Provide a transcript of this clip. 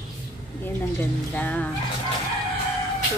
Yan ang ganda.